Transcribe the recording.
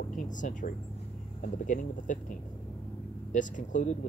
14th century and the beginning of the 15th. This concluded with